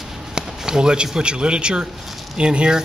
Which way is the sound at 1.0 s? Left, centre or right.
Centre.